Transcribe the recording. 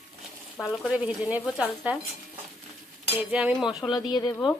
ভালো করে ভেজে নেব চালটা। ভেজে আমি মশলা দিয়ে দেব।